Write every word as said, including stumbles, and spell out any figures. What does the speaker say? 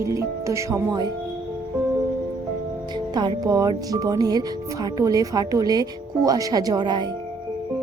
নির্লিপ্ত সময়। তারপর জীবনের ফাটলে ফাটলে কুয়াশা জড়ায়।